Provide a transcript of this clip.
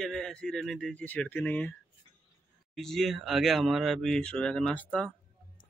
ऐसी रहने दीजिए, छेड़ती नहीं है। लीजिए आ गया हमारा अभी सोया का नाश्ता।